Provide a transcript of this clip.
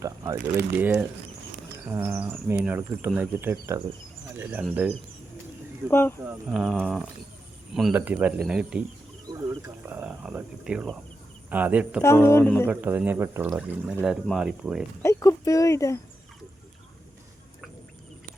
അതിൽ വലിയ മീനുകൾ കിട്ടുമെന്ന് വെച്ചിട്ട് ഇട്ടത്. അതിൽ രണ്ട് മുണ്ടത്തി പരലിന് കിട്ടി. അപ്പോൾ അതൊക്കെ കിട്ടിയുള്ളൂ. ആദ്യം ഇട്ടപ്പോൾ ഒന്ന് പെട്ടത് തന്നെ പെട്ടുള്ളൂ. പിന്നെ എല്ലാവരും മാറിപ്പോയായിരുന്നു. കുപ്പി പോയിട്ടാ.